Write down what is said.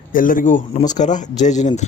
ಎಲ್ಲರಿಗೂ ನಮಸ್ಕಾರ. ಜೈ ಜಿನೇಂದ್ರ.